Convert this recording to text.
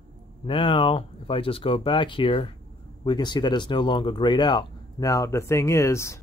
Now, if I just go back here, we can see that it's no longer grayed out. Now, the thing is,